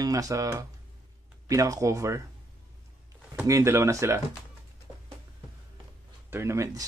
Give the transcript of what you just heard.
Yung nasa pinaka-cover. Ngayon, dalawa na sila. Tournament.